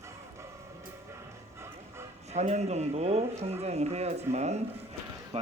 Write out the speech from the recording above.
4년 정도 성장을 해야지만.